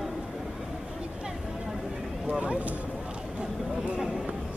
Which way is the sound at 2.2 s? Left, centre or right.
Right.